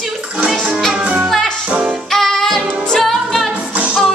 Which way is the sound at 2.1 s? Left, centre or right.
Centre.